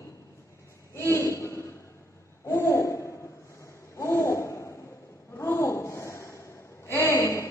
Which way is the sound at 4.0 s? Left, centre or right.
Left.